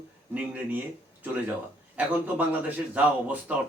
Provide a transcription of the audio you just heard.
নিংড়ে নিয়ে চলে যাওয়া। এখন তো বাংলাদেশের যা অবস্থা।